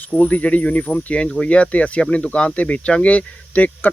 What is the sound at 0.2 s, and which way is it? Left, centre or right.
Speech, left.